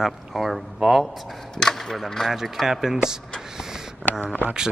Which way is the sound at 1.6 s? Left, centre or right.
Centre.